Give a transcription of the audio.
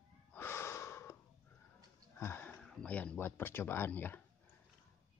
Lumayan buat percobaan ya.